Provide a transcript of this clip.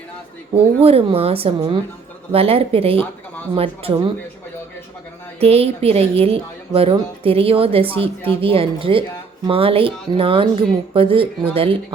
ஒவ்வொரு மாதமும் வளர்பிறை மற்றும் தேய்பிறையில் வரும் திரையோதசி திதி அன்று மாலை 4:30 முதல்.